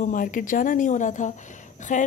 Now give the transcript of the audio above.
Market जाना नहीं हो रहा था। खैर।